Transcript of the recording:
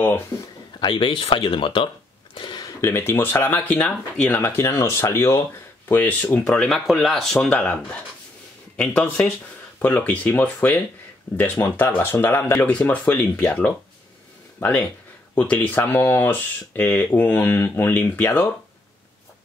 Ahí veis, fallo de motor. Le metimos a la máquina y en la máquina nos salió pues un problema con la sonda lambda. Entonces, pues lo que hicimos fue desmontar la sonda lambda y lo que hicimos fue limpiarlo, ¿vale? Utilizamos un limpiador.